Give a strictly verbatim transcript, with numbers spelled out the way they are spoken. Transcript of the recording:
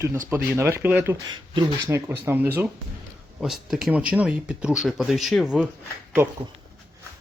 Тут у нас подає наверх пілету, другий шнек ось там внизу. Ось таким чином її підтрушує, подаючи в топку.